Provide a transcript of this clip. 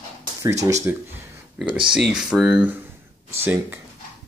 Futuristic. We got the see-through sink.